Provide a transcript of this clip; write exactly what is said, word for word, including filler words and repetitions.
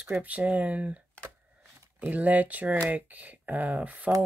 Prescription, electric, uh, phone.